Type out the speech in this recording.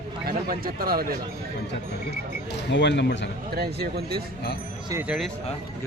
Final 75,000 दिला. 75. Mobile number सांगा. 8329 46.